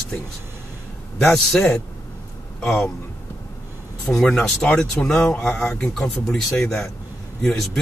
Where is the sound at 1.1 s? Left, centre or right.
Centre.